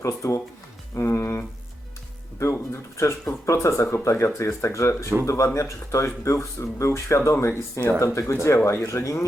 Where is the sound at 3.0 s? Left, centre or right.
Left.